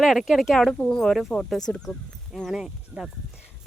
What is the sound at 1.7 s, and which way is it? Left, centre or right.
Speech, left.